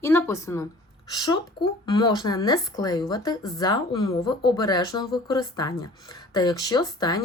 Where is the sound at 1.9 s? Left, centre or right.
Centre.